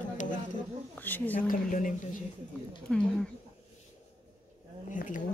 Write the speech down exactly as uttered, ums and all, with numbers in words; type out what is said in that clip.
كلشي زوين. هكا من اللونين بوجه. هاد.